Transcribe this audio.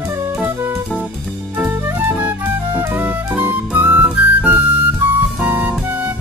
(no speech)